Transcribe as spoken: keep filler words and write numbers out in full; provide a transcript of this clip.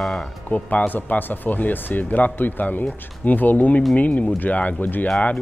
A Copasa passa a fornecer gratuitamente um volume mínimo de água diário.